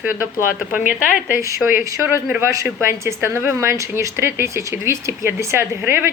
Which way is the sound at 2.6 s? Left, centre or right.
Right.